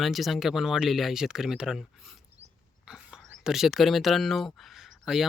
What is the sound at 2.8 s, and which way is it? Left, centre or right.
Speech, centre.